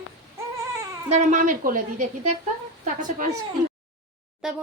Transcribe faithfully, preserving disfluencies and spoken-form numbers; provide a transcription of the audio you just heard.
দাঁড়া, মামের কোলে দিই, দেখি, দেখ তো তাকাতে পারিস কি। তা।